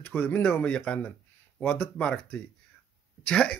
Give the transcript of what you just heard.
Dadkooda midnaba ma yaqaanaan. Waa dad maaragtay jaha.